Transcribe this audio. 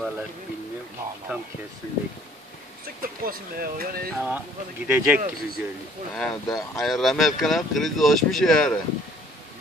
Vallahi bilmiyorum. Tam kesin değil. Ama gidecek gibi görünüyor. Ha, da ayarlamak kana kriz açmış ya.